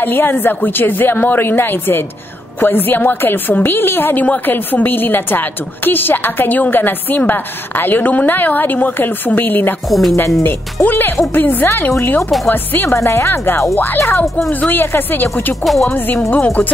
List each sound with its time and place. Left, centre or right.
0.0 s a woman's voice: left
9.8 s speech: centre
10.4 s a woman's voice: left
12.2 s speech: centre
12.4 s a woman's voice: left
14.5 s a woman's voice: left
15.6 s speech: centre